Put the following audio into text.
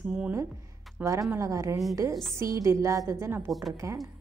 3, வரமிளகா 2, சீடு இல்லாததை நான் போட்டிருக்கேன்.